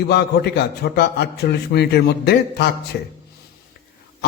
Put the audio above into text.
দিবা ঘটিকা 6টা 48 মিনিটের মধ্যে থাকছে।